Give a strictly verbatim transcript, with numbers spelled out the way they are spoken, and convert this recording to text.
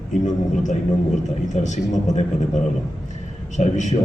ಇನ್ನೊಂದು ಮುಹೂರ್ತ, ಇನ್ನೊಂದು ಮುಹೂರ್ತ, ಈ ಥರ ಸಿನಿಮಾ ಪದೇ ಪದೇ ಬರೋಲ್ಲ. So I wish you.